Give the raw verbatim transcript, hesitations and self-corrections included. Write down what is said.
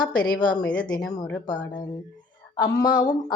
பெரியவா மீது தினம் ஒரு பாடல். அம்மாவும்.